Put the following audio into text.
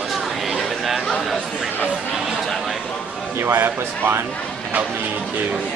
Most creative in that, and that was pretty fun for me, which I like. EYF was fun. It helped me to